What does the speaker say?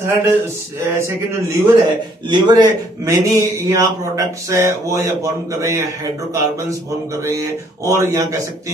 Third second जो liver है, liver है मेनी यहाँ प्रोडक्ट्स है वो यहाँ फॉर्म कर रहे हैं, हाइड्रोकार्बन फॉर्म कर रहे हैं, और यहाँ कह सकते हैं।